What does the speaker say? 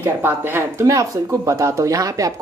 कर पाते हैं। तो मैं आप सभी को बताता हूँ, यहाँ पे आपको।